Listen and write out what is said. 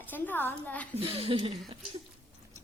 ฉันพร้อมเลย